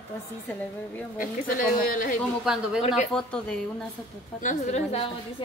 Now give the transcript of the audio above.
Así se le ve bien bonito. Es que se le digo yo a la gente, como cuando ve una foto de una sopa. Nosotros estábamos diciendo.